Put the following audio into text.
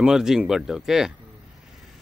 Emerging bud, okay.